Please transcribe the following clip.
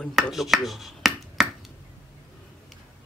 Tôi đục vô.